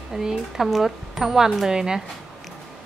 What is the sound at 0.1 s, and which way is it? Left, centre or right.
Speech, centre.